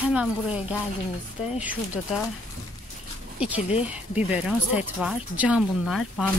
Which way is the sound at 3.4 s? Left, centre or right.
Centre.